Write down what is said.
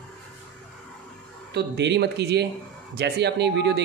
तो देरी मत कीजिए, जैसे ही आपने ये वीडियो।